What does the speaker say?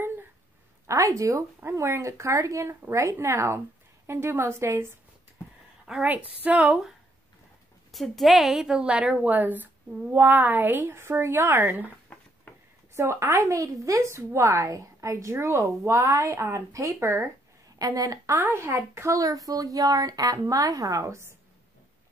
I do. I'm wearing a cardigan right now and do most days. All right, so today the letter was Y for yarn. So I made this Y. I drew a Y on paper, and then I had colorful yarn at my house.